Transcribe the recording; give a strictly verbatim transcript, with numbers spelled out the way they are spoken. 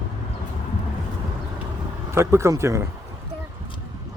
Tak bakalım kemeri.